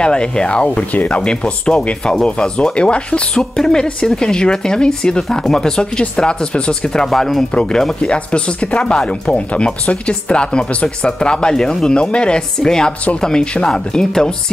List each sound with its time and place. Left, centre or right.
0.0 s speech: left
3.3 s a woman's voice: centre
7.1 s a woman's voice: centre
8.0 s speech: left
8.9 s a woman's voice: centre
9.3 s speech: left